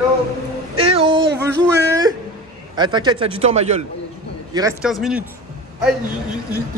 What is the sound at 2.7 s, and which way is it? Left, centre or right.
A man's voice, centre.